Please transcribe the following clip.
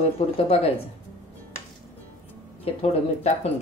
पुरतं बघायचं, हे थोडं मीठ टाकून.